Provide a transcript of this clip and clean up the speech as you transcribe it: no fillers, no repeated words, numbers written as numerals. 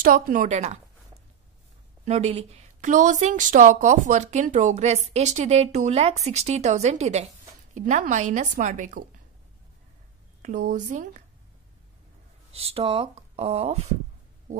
Stock ನೋಡೋಣ. ನೋಡಿ, closing stock of work in progress ಎಷ್ಟಿದೆ? 2,60,000 ಇದೆ. ಇದನ್ನ ಮೈನಸ್ ಮಾಡಬೇಕು. Closing stock of